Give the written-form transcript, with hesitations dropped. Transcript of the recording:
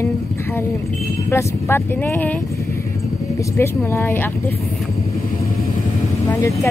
Hari plus 4 ini bis-bis mulai aktif melanjutkan.